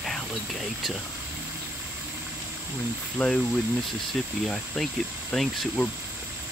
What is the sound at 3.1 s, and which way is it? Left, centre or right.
Speech, centre.